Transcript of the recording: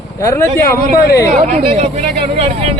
250.